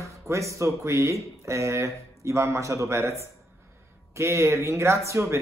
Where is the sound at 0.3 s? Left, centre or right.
Right.